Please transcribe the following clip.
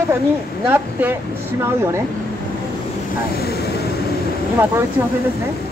ことになってしまうよね。はい、今統一地方選ですね。